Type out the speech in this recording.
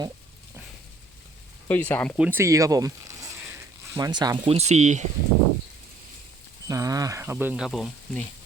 เฮ้ย3 คูณ 4ครับผม มัน3 คูณ 4นะเอาเบิ้งครับผมนี่